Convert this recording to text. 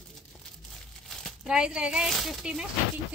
Price रहेगा 850 में, shipping.